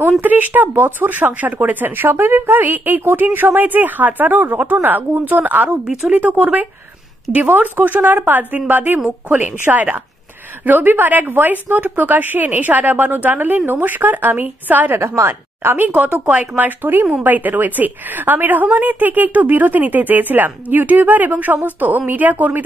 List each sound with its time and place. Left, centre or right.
0.2 s speech: right
15.0 s speech: right
15.9 s speech: right